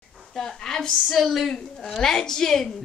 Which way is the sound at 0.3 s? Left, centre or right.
Centre.